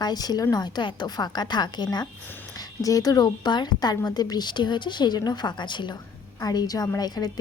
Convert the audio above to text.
ছিল, নয়তো এত ফাঁকা থাকে না। যেহেতু রোববার, তার মধ্যে বৃষ্টি হয়েছে, সেই জন্য ফাঁকা ছিল। আর এই যে আমরা এখানে।